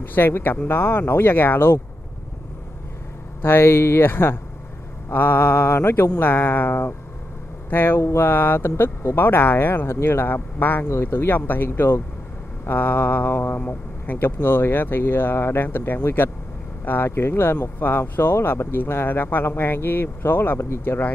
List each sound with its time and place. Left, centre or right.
0.0 s speech: left
3.4 s speech: left
5.1 s a sound: left
7.7 s speech: left